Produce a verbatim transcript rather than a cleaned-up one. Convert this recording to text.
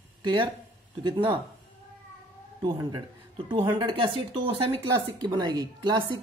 Clear? तो कितना? दो सौ। तो दो सौ कैसेट तो सेमी क्लासिक की बनाई गई, क्लासिक।